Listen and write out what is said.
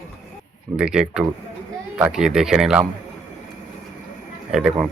দিকে একটু তাকিয়ে দেখে নিলাম। এই দেখুন।